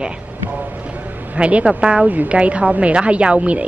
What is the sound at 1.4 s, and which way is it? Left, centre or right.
Speech, right.